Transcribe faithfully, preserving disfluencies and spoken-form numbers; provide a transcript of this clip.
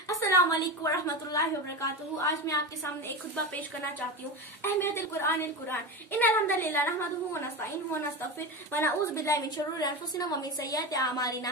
अस्सलाम वालेकुम वरहमतुल्लाहि वबरकातुहू। आज मैं आपके सामने एक खुतबा पेश करना चाहती हूँ, अहमियत कुरान कुरान। इन अल्हम्दुलिल्लाह नहमदुहु व नस्तईनुहु व नस्तगफिरुहु व नऊज़ु बिल्लाहि मिन शुरूरि अनफुसिना व मिन सय्यिआति अमालिना।